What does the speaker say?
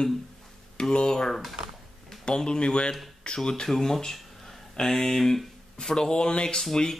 Blur, bumble me way through it too much. For the whole next week.